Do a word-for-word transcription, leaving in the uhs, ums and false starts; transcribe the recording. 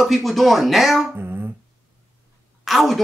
People doing now, Mm-hmm. I was doing.